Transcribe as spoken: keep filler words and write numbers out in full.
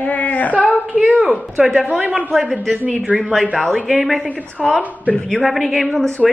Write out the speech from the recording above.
So cute. So I definitely want to play the Disney Dreamlight Valley game, I think it's called. But if you have any games on the Switch,